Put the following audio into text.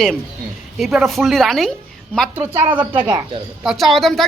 এই পেয়ারটা fully running, মাত্র 4000 টাকা। 4000। তাও চাওয়া দাম।